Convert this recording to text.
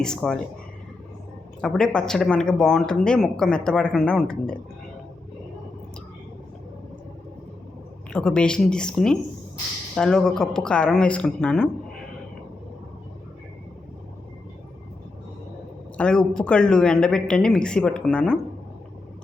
తీసుకోవాలి. అప్పుడే పచ్చడి మనకి బాగుంటుంది, ముక్క మెత్తబడకుండా ఉంటుంది. ఒక బేషన్ తీసుకుని దానిలో ఒక కప్పు కారం వేసుకుంటున్నాను. అలాగే ఉప్పు కళ్ళు ఎండబెట్టండి, మిక్సీ పట్టుకున్నాను.